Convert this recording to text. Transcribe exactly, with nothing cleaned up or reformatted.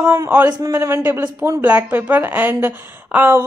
हम और इसमें मैंने one tablespoon black pepper and.